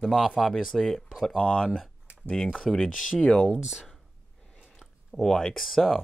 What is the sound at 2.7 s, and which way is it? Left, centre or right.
Speech, centre.